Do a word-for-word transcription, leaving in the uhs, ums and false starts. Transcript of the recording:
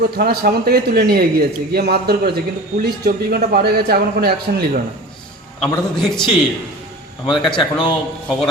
থানার সামন থেকে তুলে নিয়ে গিয়েছে, গিয়ে মারধর করেছে, কিন্তু পুলিশ চব্বিশ ঘন্টা পার হয়ে গেছে, এখন কোনো অ্যাকশন নিল না। আমরা তো দেখছি, আমাদের কাছে এখনো খবর।